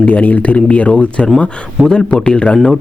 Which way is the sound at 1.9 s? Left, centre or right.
Left.